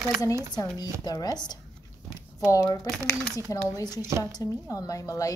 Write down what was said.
Resonates and leave the rest. For personal reads, you can always reach out to me on my email ID.